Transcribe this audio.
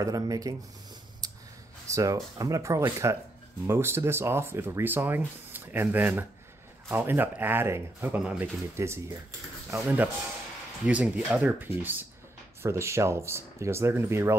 That I'm making. So I'm gonna probably cut most of this off with resawing, and then I'll end up adding, I hope I'm not making you dizzy here. I'll end up using the other piece for the shelves because they're gonna be